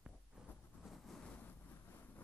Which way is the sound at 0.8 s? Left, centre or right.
Centre.